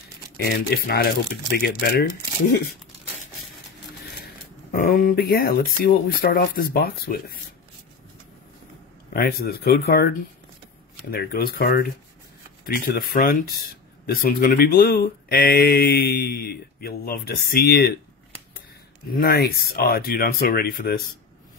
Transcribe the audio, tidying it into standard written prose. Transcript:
And if not, I hope they get better. But yeah, let's see what we start off this box with. Alright, so there's a code card, and there goes card. 3 to the front. This one's going to be blue. Hey, you'll love to see it. Nice. Oh, dude, I'm so ready for this.